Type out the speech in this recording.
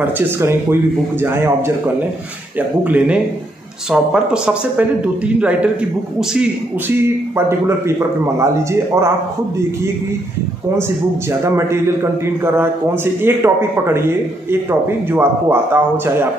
Purchase करें, कोई भी बुक जाएं ऑब्जर्व करने या बुक लेने शॉप पर, तो सबसे पहले 2-3 राइटर की बुक उसी पर्टिकुलर पेपर पे मंगा लीजिए और आप खुद देखिए कि कौन सी बुक ज़्यादा मटेरियल कंटेन कर रहा है, कौन से एक टॉपिक पकड़िए, एक टॉपिक जो आपको आता हो, चाहे आप।